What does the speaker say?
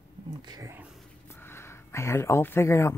Okay. I had it all figured out.